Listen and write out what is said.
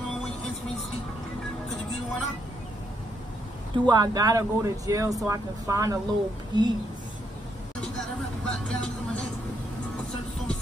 Do I gotta go to jail so I can find a little peace?